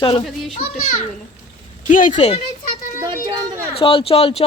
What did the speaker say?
চলো। কি হয়েছে? চল চল চল।